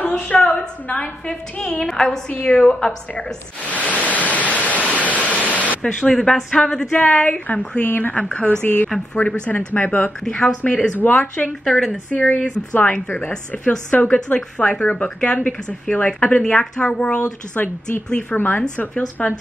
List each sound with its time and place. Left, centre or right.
0.1 s a woman's voice: left
3.7 s waves: left
5.8 s speech: centre
6.1 s a woman's voice: centre
6.5 s speech: centre; by 8.2 s left
8.2 s speech: left
8.6 s speech: left
9.1 s speech: left
10.9 s speech: left
11.6 s a woman's voice: centre
12.1 s speech: centre
16.5 s a woman's voice: centre
17.6 s speech: left
18.9 s speech: left